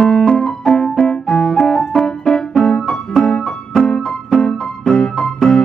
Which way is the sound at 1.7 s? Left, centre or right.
Left.